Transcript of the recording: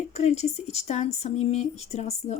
Kraliçesi içten, samimi, ihtiraslı,